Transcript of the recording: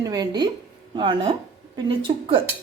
വേണ്ടി ആണ്. പിന്നെ ചുക്ക്.